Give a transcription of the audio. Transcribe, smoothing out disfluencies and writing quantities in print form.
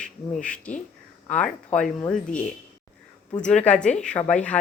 মিষ্টি আর ফলমূল দিয়ে। পুজোর কাজে সবাই।